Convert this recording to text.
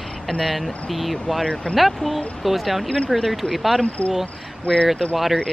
And then the water from that pool goes down even further to a bottom pool where the water